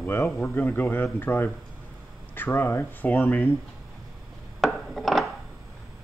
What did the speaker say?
Well, we're going to go ahead and try forming.